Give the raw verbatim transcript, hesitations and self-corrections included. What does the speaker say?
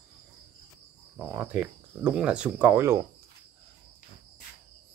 Nó thiệt đúng là súng cối luôn.